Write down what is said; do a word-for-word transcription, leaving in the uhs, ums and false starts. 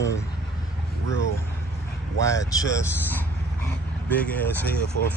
Real wide chest, big ass head for a